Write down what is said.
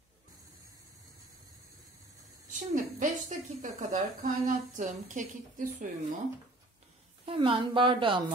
Şimdi 5 dakika kadar kaynattığım kekikli suyumu hemen bardağıma